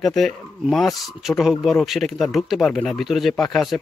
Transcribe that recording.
মাছ ছোট হোক বড় হোক সেটা কিন্তু আর ঢুকতে পারবে না। ভিতরে যে পাখা আছে।